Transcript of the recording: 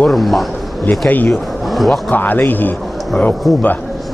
جرم لكي توقع عليه عقوبة.